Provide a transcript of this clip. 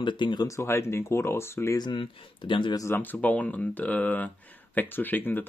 Das Ding drin zu halten, den Code auszulesen, das Ganze wieder zusammenzubauen und wegzuschicken. Das